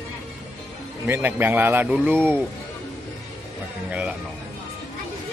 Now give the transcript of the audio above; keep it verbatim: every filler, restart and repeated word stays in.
Ini naik biang lala dulu. Makin lala no.